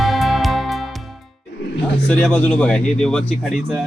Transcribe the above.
Sir, या बाजूला बघा, हे देवबागची खाडीचा.